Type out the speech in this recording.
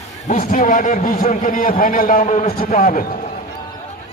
20টি ওয়ার্ডের 20 জনকে নিয়ে ফাইনাল রাউন্ড অনুষ্ঠিত হবে।